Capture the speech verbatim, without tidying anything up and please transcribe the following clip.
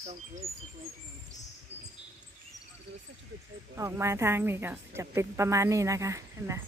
ออกมาทางนี้ก็จะเป็นประมาณนี้นะคะเห็นไหม